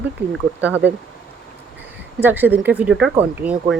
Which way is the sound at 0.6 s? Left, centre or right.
Centre.